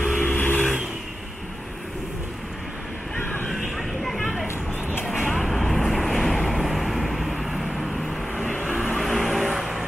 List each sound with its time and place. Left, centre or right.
0.0 s vehicle: left
3.5 s vehicle: centre
8.5 s vehicle: left
9.0 s vehicle: centre